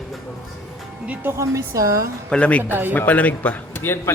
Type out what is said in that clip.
Dito kami sa Palamig. May palamig pa. Yan.